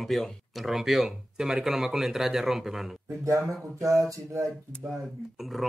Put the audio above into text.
Rompió, rompió. Ese marico nomás con la entrada ya rompe, mano. Déjame escuchar She Like Barbie.